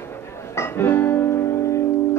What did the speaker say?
(no speech)